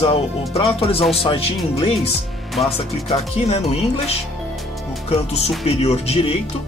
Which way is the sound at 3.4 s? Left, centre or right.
Left.